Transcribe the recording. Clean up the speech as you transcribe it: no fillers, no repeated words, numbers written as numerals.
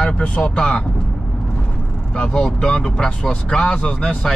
O pessoal tá voltando para suas casas, né?